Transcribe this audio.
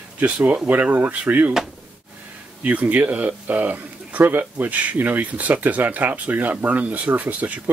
Just whatever works for you. You can get a trivet, which, you know, you can set this on top so you're not burning the surface that you put.